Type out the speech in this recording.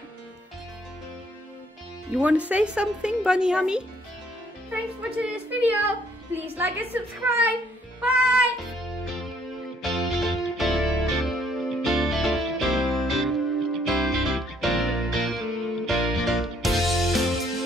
You want to say something, Bunny Hummy? Thanks for watching this video. Please like and subscribe. Bye!